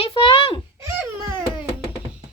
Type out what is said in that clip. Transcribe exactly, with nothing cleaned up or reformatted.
เฟิง ไม่